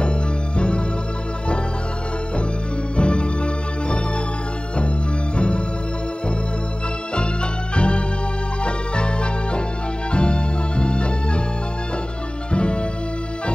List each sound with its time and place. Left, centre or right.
0.6 s music: left
3.0 s music: left
4.7 s music: left
7.7 s music: left
12.4 s music: left